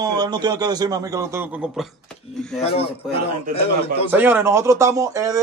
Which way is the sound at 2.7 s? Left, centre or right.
Centre.